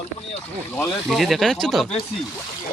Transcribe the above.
Video দেখা যাচ্ছে তো? বেশি।